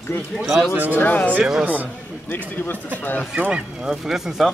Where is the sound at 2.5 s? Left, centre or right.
Left.